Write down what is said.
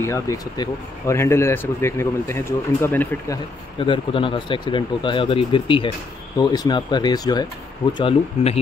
आप देख सकते हो। और हैंडल ऐसे कुछ देखने को मिलते हैं, जो इनका बेनिफिट क्या है, अगर खुदा ना खास्ता एक्सीडेंट होता है, अगर ये गिरती है तो इसमें आपका रेस जो है वो चालू नहीं।